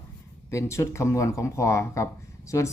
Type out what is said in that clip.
เป็นชุดคำนวณของพอครับ ส่วน